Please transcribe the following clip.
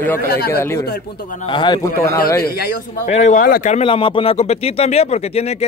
Yo que le queda libre. El punto ganado. Ajá, el punto ganado de ellos. Pero igual a Carmen la vamos a poner a competir también porque tiene que